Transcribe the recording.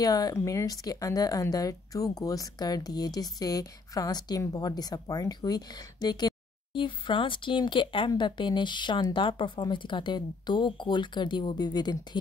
Minutes के अंदर अंदर 2 गोल्स कर दिए, जिससे फ्रांस टीम बहुत डिसअपॉइंट हुई। लेकिन फ्रांस टीम के एम्बाप्पे ने शानदार परफॉर्मेंस दिखाते हुए 2 गोल कर दिए, वो भी विद इन 3।